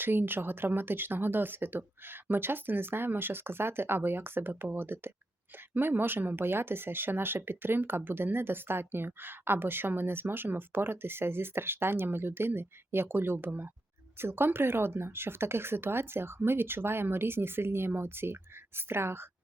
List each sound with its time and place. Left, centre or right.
0.0 s speech: right